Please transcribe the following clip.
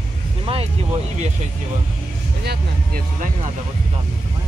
Снимаете его и вешаете его. Понятно? Нет, сюда не надо, вот сюда нажимаем.